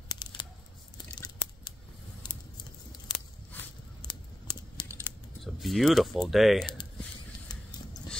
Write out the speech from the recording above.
It's a beautiful day.